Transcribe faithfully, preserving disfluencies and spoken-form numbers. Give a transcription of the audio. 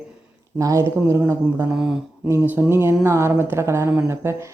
நான் எதுக்கு முருகனை கும்பிடணும்? நீங்கள் சொன்னீங்கன்னு ஆரம்பத்தில் கல்யாணம் பண்ணப்போ.